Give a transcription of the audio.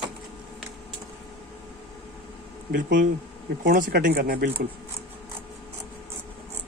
बिल्कुल कोनों से कटिंग करना है बिल्कुल।